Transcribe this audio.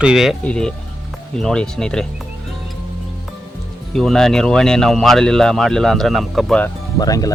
ಇವೆ ಇಲ್ಲಿ. ಇಲ್ಲಿ ನೋಡಿ ಸ್ನೇಹಿತರೆ, ಇವನ್ನ ನಿರ್ವಹಣೆ ನಾವು ಮಾಡಲಿಲ್ಲ ಅಂದ್ರೆ ನಮ್ಮ ಕಬ್ಬ ಬರಂಗಿಲ್ಲ.